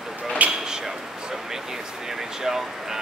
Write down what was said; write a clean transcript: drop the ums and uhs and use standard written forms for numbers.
The road to the show. So making it to the NHL.